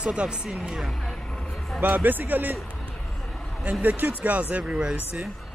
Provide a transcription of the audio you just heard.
What I've seen here. But basically, and the cute girls everywhere, you see.